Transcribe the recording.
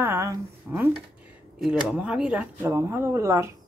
Y lo vamos a virar, lo vamos a doblar.